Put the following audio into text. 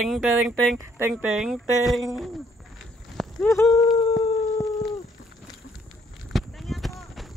Teng teng teng teng teng teng. Woohoo!